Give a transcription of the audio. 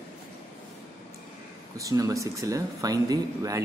Question number 6ல் find the value.